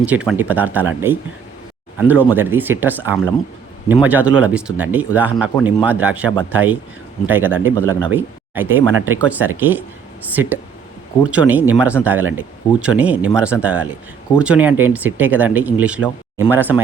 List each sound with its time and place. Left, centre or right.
0.0 s speech: centre